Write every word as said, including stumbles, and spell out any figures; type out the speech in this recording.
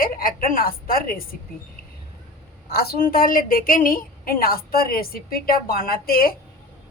একটা নাস্তার রেসিপি। আসুন তাহলে দেখে নিই এই নাস্তার রেসিপিটা বানাতে।